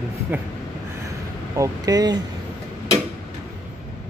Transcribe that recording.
Oke.